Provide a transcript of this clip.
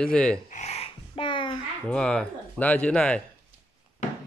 Chữ gì? Đà. Đúng rồi. Đây chữ này.